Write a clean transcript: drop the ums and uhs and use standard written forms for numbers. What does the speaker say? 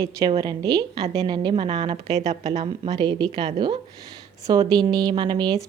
ఇచ్చేవారండి. అదేనండి మన ఆనపకాయ దప్పలం, మరేది కాదు. సో దీన్ని మనం ఏ